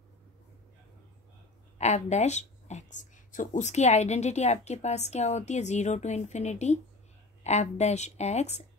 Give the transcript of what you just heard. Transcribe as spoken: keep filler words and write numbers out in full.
F dash x. So उसकी identity आपके पास क्या होती है? Zero to infinity f dash x.